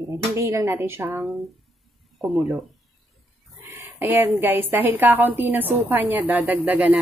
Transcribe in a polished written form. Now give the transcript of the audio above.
Ayan, hindi lang natin siyang kumulo. Ayan guys, dahil kakaunti ng suka niya, dadagdagan.